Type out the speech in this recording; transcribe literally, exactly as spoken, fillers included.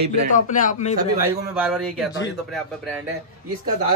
ये तो अपने आप में ही सभी भाई को मैं बार बार ये कहता हूँ, ये तो अपने आप में ब्रांड है। इसका।